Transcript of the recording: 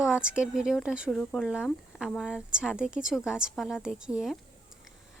তো আজকের ভিডিওটা শুরু করলাম আমার ছাদে কিছু গাছপালা দেখিয়ে।